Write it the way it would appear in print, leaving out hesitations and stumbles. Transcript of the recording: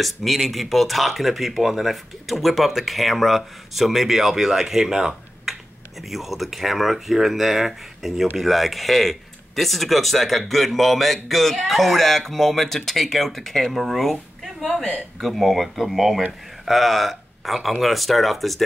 Just meeting people, talking to people, and then I forget to whip up the camera. So maybe I'll be like, hey, Mel, maybe you hold the camera here and there, and you'll be like, hey, this looks like a good moment, good Kodak moment to take out the camera. Good moment. Good moment, good moment. I'm going to start off this day.